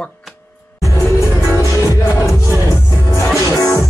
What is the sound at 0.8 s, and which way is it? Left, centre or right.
Music, left.